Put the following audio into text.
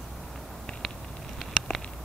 (no speech)